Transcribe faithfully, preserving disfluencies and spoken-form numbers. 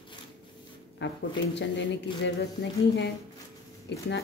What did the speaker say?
आपको टेंशन लेने की ज़रूरत नहीं है, इतना।